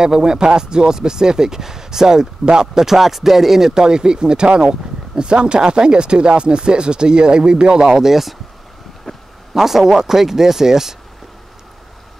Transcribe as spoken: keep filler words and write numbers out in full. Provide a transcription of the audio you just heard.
Ever went past Georgia Pacific. So about the track's dead ended thirty feet from the tunnel. And sometime, I think it's two thousand six was the year they rebuilt all this. Also, what Creek this is.